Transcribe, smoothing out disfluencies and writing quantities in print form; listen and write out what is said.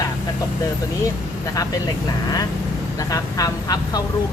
จากกระจกเดิมตัวนี้นะครับ เป็นเหล็กหนานะครับทำพับเข้ารูป